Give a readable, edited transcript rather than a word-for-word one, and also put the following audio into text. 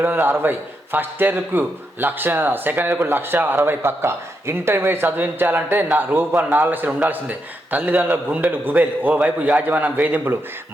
760, first ఇయర్కు లక్ష, second ఇయర్కు 1,60,000 పక్క. Intermediate చదివించాలంటే రూపాయలు 4 లక్షలు ఉండాల్సిందే. తల్లిదండ్రుల గుండెలు గుబేలు. ఓవైపు యాజమాన్యం వేధింపులు.